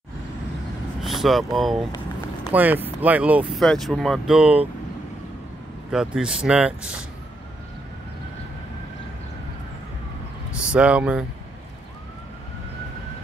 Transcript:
What's up? Playing light little fetch with my dog. Got these snacks. Salmon.